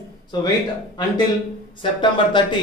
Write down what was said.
So wait until September 30.